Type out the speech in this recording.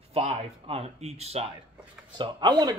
5 on each side. So I want to